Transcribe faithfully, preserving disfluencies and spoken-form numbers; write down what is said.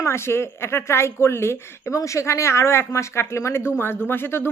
মাসে একটা ট্রাই করলে এবং সেখানে আরও এক মাস কাটলে, মানে দু মাস, দু মাসে তো দু।